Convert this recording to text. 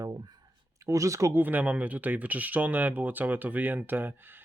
Łożysko główne mamy tutaj wyczyszczone, było całe to wyjęte.